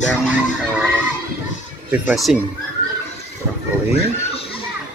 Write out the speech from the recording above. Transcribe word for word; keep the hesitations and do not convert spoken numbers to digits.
Sedang uh, refreshing, traveling.